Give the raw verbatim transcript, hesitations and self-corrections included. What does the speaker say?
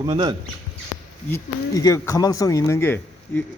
보면은 이, 이게 가망성이 있는 게 이,